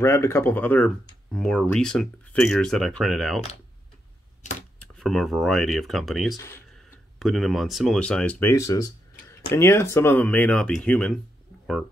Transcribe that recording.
Grabbed a couple of other more recent figures that I printed out from a variety of companies, putting them on similar sized bases. And yeah, some of them may not be human, or